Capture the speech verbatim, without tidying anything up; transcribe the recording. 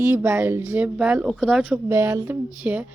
İyi bence. Ben o kadar çok beğendim ki.